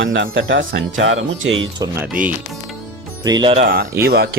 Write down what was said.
అంతటా సంచారము చేయుచున్నది. ప్రియులారా, ఈ వాక్య